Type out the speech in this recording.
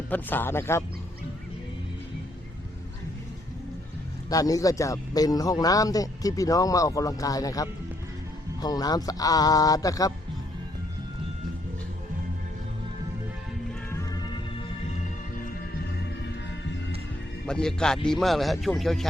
พรรษานะครับ ด้านนี้ก็จะเป็นห้องน้ำที่พี่น้องมาออกกำลังกายนะครับ ห้องน้ำสะอาดนะครับ บรรยากาศดีมากเลยฮะช่วงเช้า